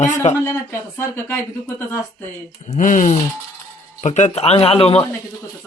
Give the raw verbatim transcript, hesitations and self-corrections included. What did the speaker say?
Madam म्हणल्या ना का आता सारखं काय बी दुखतच असतंय. हम्म, फक्त अंग हलव मग. म्हणलं की दुखतच.